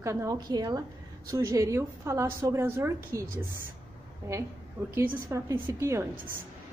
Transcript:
Canal que ela sugeriu falar sobre as orquídeas, né? Orquídeas para principiantes.